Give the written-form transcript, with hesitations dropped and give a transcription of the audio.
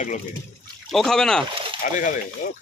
এগুলোকে। ও খাবে না? খাবে খাবে ও।